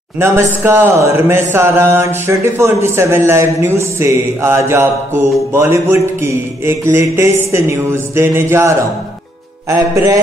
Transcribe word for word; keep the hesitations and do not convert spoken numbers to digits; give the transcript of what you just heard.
नमस्कार, मैं सारांश twenty four into seven live news से आज आपको बॉलीवुड की एक लेटेस्ट न्यूज़ देने जा रहा हूं। अप्रैल।